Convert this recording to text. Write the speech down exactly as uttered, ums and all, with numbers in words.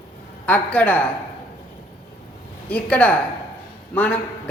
అక్కడ ఇక్కడ మనం.